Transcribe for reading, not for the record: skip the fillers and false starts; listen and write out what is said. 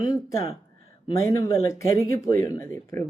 అంతా మైనం వల్ల కరిగిపోయి ఉన్నది. ప్రభు.